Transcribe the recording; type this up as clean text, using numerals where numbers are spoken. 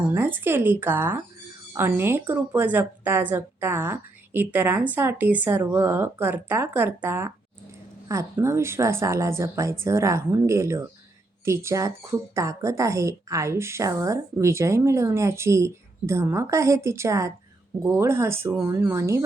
राहूनच गेली का? अनेक रूपं जगता जगता, इतरांसाठी सर्व करता करता आत्मविश्वासाला जपायचं राहून गेलं. तिच्यात खूप ताकद आहे. आयुष्यावर विजय मिळवण्याची धमक आहे तिच्यात. गोड हसून मनी.